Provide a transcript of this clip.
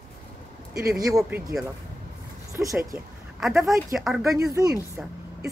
Или в его пределах. Слушайте, а давайте организуемся и